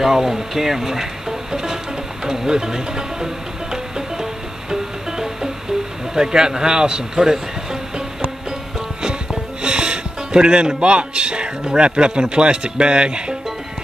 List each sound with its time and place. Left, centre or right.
0.0 s speech: centre
1.5 s music: right
2.2 s speech: centre
3.7 s music: centre
6.1 s speech: right
9.6 s speech: right